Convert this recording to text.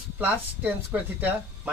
Plus tan square theta.